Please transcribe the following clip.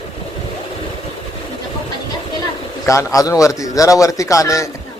तुमच्या पप्पांनी घातलेला. कान अजून वरती, जरा वरती काने.